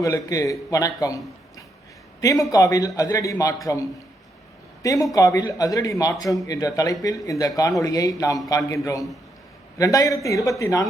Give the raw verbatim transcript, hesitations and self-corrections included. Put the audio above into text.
உங்களுக்கு வணக்கம். திமுகவில் அதிரடி மாற்றம், திமுகவில் அதிரடி மாற்றம் என்ற தலைப்பில் இந்த காணொளியை நாம் காண்கின்றோம். ரெண்டாயிரத்தி இருபத்தி நான்கு.